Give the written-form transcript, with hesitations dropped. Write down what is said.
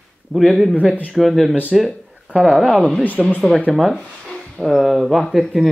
Buraya bir müfettiş göndermesi kararı alındı. İşte Mustafa Kemal Vahdettin'in